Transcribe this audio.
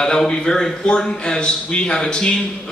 That will be very important as we have a team.